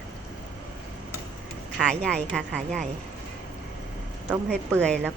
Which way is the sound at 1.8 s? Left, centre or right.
Centre.